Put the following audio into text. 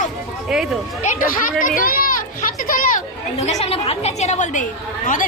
এই তো একটু হাতটা তোলো, হাতটা তোলো। লোকের সামনে ভাত খাচ্ছে এরা বলবে আমাদের।